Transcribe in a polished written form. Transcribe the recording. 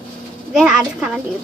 Then I just kind of do